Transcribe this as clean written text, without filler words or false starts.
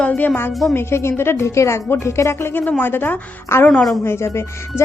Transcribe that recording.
জল দিয়ে মাখবো, মেখে কিন্তু এটা ঢেকে রাখবো। ঢেকে রাখলে কিন্তু ময়দাটা আরও নরম হয়ে যাবে।